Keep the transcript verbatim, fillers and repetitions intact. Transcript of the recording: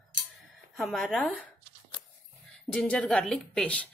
हमारा ginger garlic paste.